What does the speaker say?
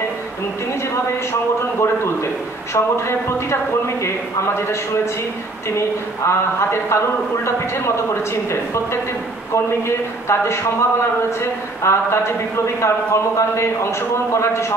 এবং তিনি যেভাবে সংগঠন গড়ে তুলতেন, সংগঠনের প্রতিটা কর্মীকে আমরা যেটা শুনেছি তিনি হাতের তালুর উল্টা পিঠের মতো করে চিনতেন। প্রত্যেকটি কর্মীকে তার যে সম্ভাবনা রয়েছে, তার যে বিপ্লবী কর্মকাণ্ডে অংশগ্রহণ করার যে